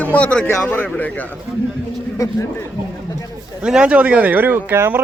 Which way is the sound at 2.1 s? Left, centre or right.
Left.